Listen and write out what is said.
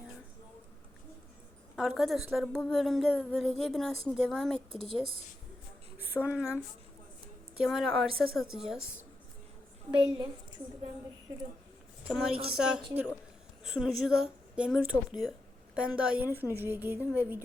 Arkadaşlar, bu bölümde belediye binasını devam ettireceğiz. Sonra Cemal'e arsa satacağız. Belli. Çünkü ben bir sürü Cemal 2 saattir sunucuda demir topluyor. Ben daha yeni sunucuya girdim ve video.